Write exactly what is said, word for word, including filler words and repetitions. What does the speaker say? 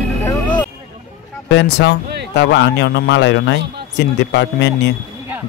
Friends song tabo ang nirokno malai ronai chini department ni.